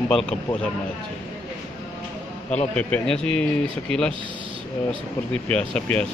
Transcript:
Empal gepuk sama aja. Kalau bebeknya sih sekilas seperti biasa-biasa.